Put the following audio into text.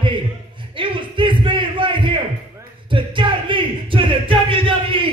It was this man right here that got me to the WWE.